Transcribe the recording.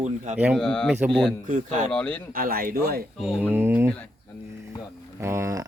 ครับ ยังไม่สมบูรณ์ คือขาด โซ่ล้อลิ้น อะไหล่ด้วย อืม มันหย่อน อ่า